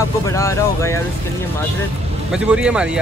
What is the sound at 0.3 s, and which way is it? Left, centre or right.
Speech, centre.